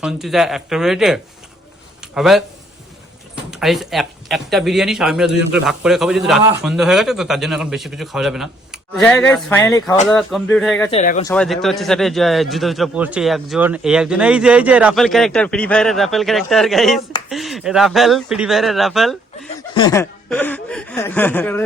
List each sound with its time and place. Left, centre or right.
0.0 s speech: centre
3.5 s speech: centre
10.9 s speech: centre
11.3 s speech: centre
19.5 s speech: centre